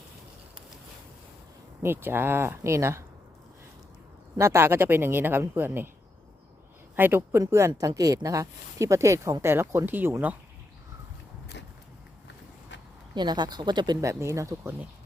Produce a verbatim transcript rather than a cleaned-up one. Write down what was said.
นี่จ้า นี่นะ หน้าตาก็จะเป็นอย่างนี้นะคะเพื่อนๆนี่ ให้ทุกเพื่อนๆสังเกตนะคะ ที่ประเทศของแต่ละคนที่อยู่เนาะ เนี่ยนะคะเขาก็จะเป็นแบบนี้เนาะทุกคนนี่